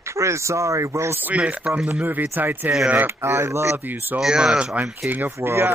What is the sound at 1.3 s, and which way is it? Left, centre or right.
Speech, right.